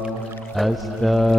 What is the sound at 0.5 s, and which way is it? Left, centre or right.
Mantra, centre.